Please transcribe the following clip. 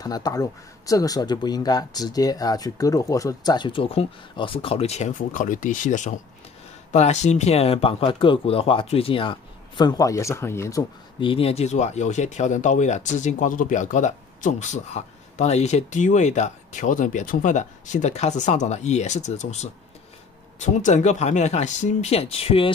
谈的大肉，这个时候就不应该直接去割肉，或者说再去做空，而是考虑潜伏、考虑低吸的时候。当然，芯片板块个股的话，最近啊分化也是很严重，你一定要记住啊，有些调整到位的，资金关注度比较高的重视啊。当然，一些低位的调整比较充分的，现在开始上涨的也是值得重视。从整个盘面来看，芯片缺。